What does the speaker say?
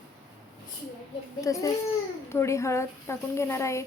तसेच थोडी हळद टाकून घेणार आहे.